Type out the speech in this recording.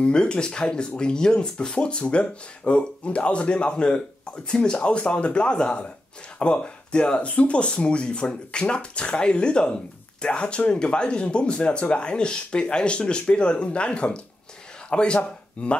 Möglichkeiten des Urinierens bevorzuge und außerdem auch eine ziemlich ausdauernde Blase habe. Aber der Super Smoothie von knapp 3 Litern, der hat schon einen gewaltigen Bums, wenn er ca. eine Stunde später dann unten ankommt. Aber ich habe